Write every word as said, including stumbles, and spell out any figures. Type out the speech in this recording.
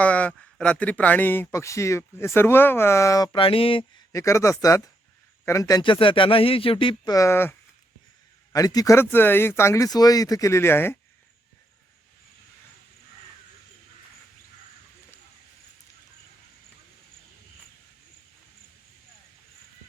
रात्री प्राणी, पक्षी हे सर्व अ, प्राणी हे करत असतात, कारण त्यांच्या त्यांनाही शेवटी अ, आणि ती खरंच एक चांगली सोय इथं केलेली आहे.